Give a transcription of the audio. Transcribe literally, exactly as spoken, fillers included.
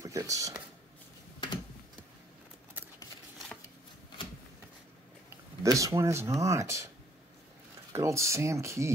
Duplicates. This one is not. Good old Sam Key.